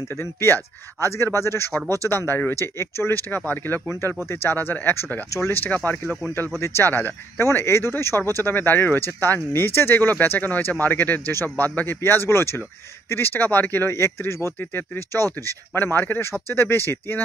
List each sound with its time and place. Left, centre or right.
0.2 s speech: left
13.9 s speech: left
14.6 s speech: left